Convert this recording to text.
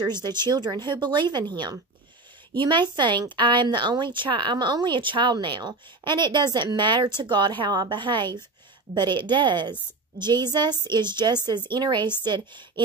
The children who believe in him. You may think I'm only a child now, and it doesn't matter to God how I behave, but it does. Jesus is just as interested in